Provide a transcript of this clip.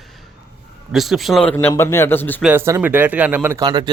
డిస్క్రిప్షన్లో వరకు నెంబర్ని, అడ్రస్ డిస్ప్లే చేస్తాను. మీరు డైరెక్ట్గా ఆ నెంబర్ని కాంటాక్ట్.